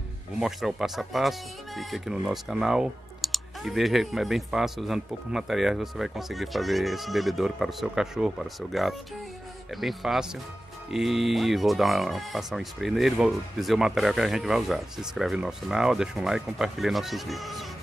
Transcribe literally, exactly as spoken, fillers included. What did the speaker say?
Vou mostrar o passo a passo, fique aqui no nosso canal e veja aí como é bem fácil, usando poucos materiais você vai conseguir fazer esse bebedouro para o seu cachorro, para o seu gato. É bem fácil e vou dar uma, passar um spray nele, vou dizer o material que a gente vai usar. Se inscreve no nosso canal, deixa um like e compartilhe nossos vídeos.